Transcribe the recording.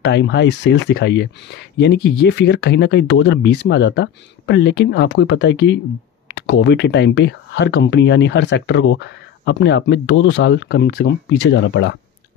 Time high sales दिखाई है। यानी कि ये फिगर कहीं ना कहीं 2020 में आ जाता, पर लेकिन आपको ही पता है कि कोविड के टाइम पे हर कंपनी यानी हर सेक्टर को अपने आप में 2-2 साल कम से कम पीछे जाना पड़ा।